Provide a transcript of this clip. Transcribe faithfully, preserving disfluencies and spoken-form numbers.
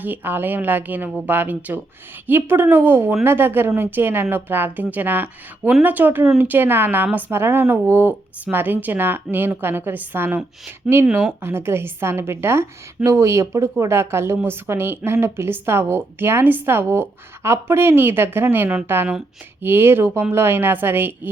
ఆలయంలాగే నువ్వు భావించు. ఇప్పుడు నువ్వు ఉన్న దగ్గర నుంచే నన్ను ప్రార్థించిన, ఉన్న చోటు నుంచే నా నామస్మరణ నువ్వు స్మరించిన నేను కనుకరిస్తాను, నిన్ను అనుగ్రహిస్తాను బిడ్డ. నువ్వు ఎప్పుడు కూడా కళ్ళు మూసుకొని నన్ను పిలుస్తావో, ధ్యానిస్తావో అప్పుడే నీ దగ్గర నేనుంటాను. ఏ రూపంలో అయినా సరే.